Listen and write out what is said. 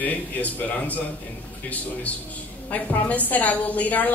Y esperanza en Cristo Jesús. I promise that I will lead our